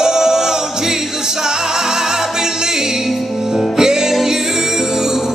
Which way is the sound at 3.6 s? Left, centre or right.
Centre.